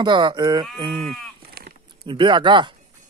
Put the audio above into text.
Em BH.